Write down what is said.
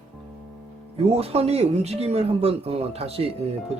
요 선의 움직임을 한번 다시 보도록.